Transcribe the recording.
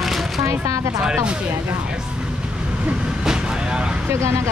杀一杀，再把它冻起来就好了。就跟那个。